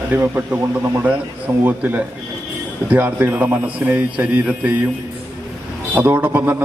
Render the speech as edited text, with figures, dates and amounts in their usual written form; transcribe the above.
അടിമപ്പെട്ടുകൊണ്ട് നമ്മുടെ സമൂഹത്തിലെ വിദ്യാർത്ഥികളുടെ മനസ്സിനെയും ശരീരത്തെയും അതോടൊപ്പം തന്നെ.